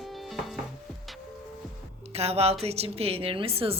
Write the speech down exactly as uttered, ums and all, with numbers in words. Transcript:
Kahvaltı için peynirimiz hazır.